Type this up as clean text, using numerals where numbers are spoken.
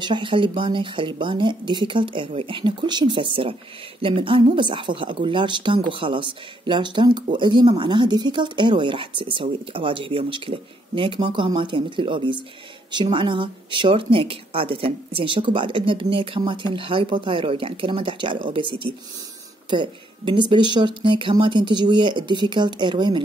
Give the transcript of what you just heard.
إيش راح يخلي ببالنا؟ يخلي ببالنا difficult airway. إحنا كل شيء نفسره. لما أنا مو بس احفظها أقول large tongue وخلاص، large tongue و edema معناها difficult airway، راح تسوي أواجه بيها مشكلة. neck ماكو هماتين مثل ال obese، شنو معناها؟ short neck عادة. زين، شكو بعد عندنا بال neck هماتين؟ ال hypothyroid، يعني كلما تحكي على obesity. فبالنسبه لل short neck هماتين تجي ويا ال difficult airway.